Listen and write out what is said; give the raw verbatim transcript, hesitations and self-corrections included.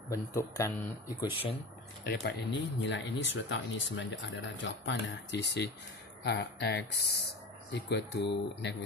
Bentukkan equation daripada ini, nilai ini sudah tahu ini sebenarnya adalah jawapan lah. This is uh, x equal to negative.